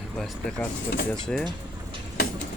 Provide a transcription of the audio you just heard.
বাস্তা কাজ করতেছে।